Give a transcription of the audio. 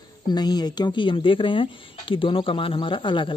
नहीं है, क्योंकि हम देख रहे हैं कि दोनों का मान हमारा अलग अलग।